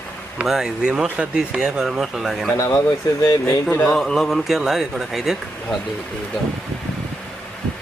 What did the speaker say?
ভাই, যে মশলা দিছি এরপরে মশলা লাগে না। কারণ আমার কইছে যে মেইন একটু লবণ কে লাগে করে খাই দেখ। হ্যাঁ, দেখি দেখি দাও।